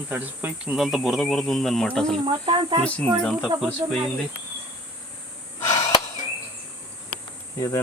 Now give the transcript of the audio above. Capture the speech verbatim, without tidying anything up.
తడిసిపోయి కిందంతా బురద బురద ఉందన్నమాట. అసలు కురిసింది, ఇదంతా కురిసిపోయింది. ఏదైనా.